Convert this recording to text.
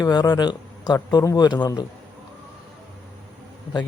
വേറൊരു കട്ടുറുമ്പ് വരുന്നുണ്ട്. അതൊക്കെ.